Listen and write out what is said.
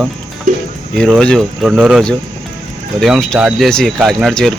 ఈరోజు రెండో రోజు ఉదయం స్టార్ట్ చేసి కాకినాడ చేరుకున్నాం.